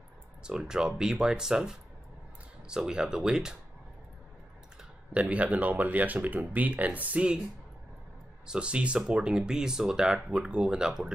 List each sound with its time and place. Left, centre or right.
0.4 s speech: centre
5.1 s speech: centre
8.5 s speech: centre